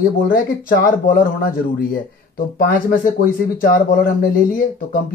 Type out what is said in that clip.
ये बोल रहा है कि 4 बॉलर होना जरूरी है, तो 5 में से कोई से भी 4 बॉलर हमने ले लिए तो कंप्लीट।